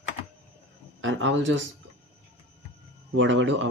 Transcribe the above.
And I will just, what I will do, I